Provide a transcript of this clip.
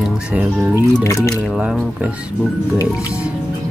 Yang saya beli dari lelang Facebook guys.